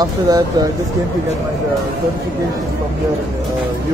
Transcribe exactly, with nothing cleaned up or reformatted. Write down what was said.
After that, I just came to get my uh, certification from here in uh,